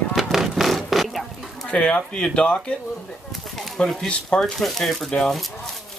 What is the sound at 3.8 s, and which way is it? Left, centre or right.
Speech, centre.